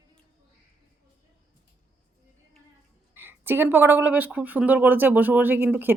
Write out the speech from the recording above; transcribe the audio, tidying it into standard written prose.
Chicken পকোড়াগুলো বেশ খুব সুন্দর করেছে, বসে বসে কিন্তু খেতে।